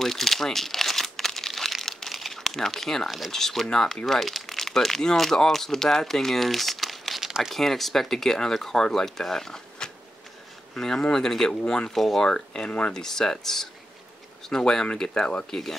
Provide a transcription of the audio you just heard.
Really complain. Now, can I? That just would not be right. But, you know, also the bad thing is I can't expect to get another card like that. I mean, I'm only going to get one full art in one of these sets. There's no way I'm going to get that lucky again.